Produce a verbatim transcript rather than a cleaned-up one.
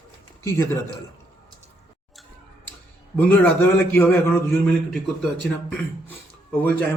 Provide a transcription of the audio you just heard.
কি খেতে রাতের বেলা? বন্ধুরা, রাতের বেলা কী হবে এখনো দুজন মিলে ঠিক করতে পারছি না। ও বলছে আমি।